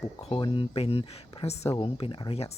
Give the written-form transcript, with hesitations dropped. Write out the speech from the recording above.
บุคคล เป็นพระสงฆ์เป็นอริย